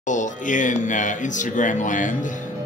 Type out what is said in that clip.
In Instagram land.